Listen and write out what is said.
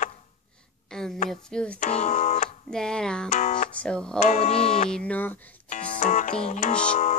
And if you think that I'm so holding on to something, you should.